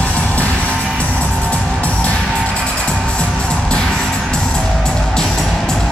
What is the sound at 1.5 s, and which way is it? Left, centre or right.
Music, left.